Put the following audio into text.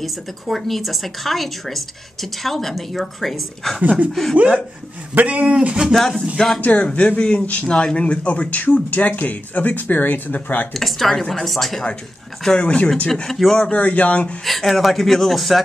That the court needs a psychiatrist to tell them that you're crazy. Ba-ding! That's Dr. Vivian Shnaidman with over 2 decades of experience in the practice. I started when I was 2. Started when you were 2. You are very young, and if I could be a little sexist,